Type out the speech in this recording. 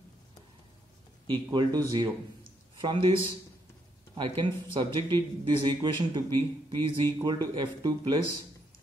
equal to 0. From this I can subject this equation to P. P is equal to F2 plus